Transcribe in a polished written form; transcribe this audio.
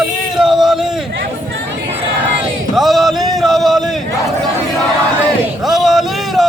రావాలి, రావాలి, రావాలి, రావాలి.